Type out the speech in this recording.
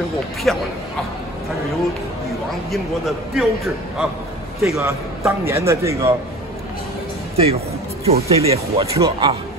够漂亮啊！它是由女王英国的标志啊。这个当年的这个就是这列火车啊。